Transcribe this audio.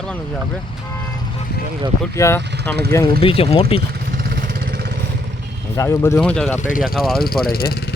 કરવાનું છે આપણે, કેમ કે ખૂટિયા સામે ગેંગ ઊભી છે મોટી. ગાયો બધું શું છે કે આ પેડિયા ખાવા આવી પડે છે.